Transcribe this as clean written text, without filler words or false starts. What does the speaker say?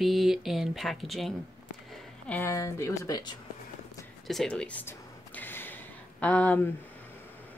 Be in packaging, and it was a bitch, to say the least.